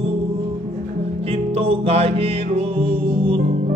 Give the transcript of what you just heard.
人がいる。